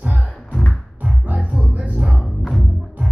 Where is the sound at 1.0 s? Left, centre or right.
Right.